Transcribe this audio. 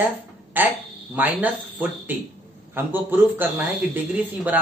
F at -40। हमको proof करना है कि डिग्री सी बराबर।